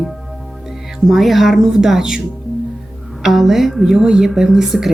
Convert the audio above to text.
Має гарну вдачу, але в його є певні секрети.